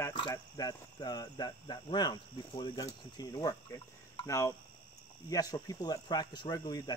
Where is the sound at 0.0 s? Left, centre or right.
Centre.